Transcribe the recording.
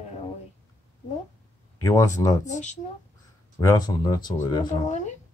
No? He wants nuts. No. We have some nuts over there.